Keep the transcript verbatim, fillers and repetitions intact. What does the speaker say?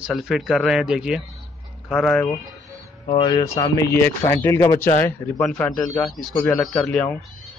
Sulphate कर रहे हैं, देखिए खा रहा है वो। और सामने ये एक फैंटेल का बच्चा है, रिबन फैंटेल का, इसको भी अलग कर लिया हूँ।